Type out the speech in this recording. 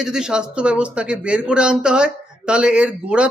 যদি স্বাস্থ্য ব্যবস্থাকে বের করে আনতে হয়, তাহলে এর গোড়া।